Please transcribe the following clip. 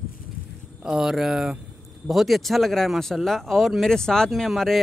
और बहुत ही अच्छा लग रहा है माशाल्लाह। और मेरे साथ में हमारे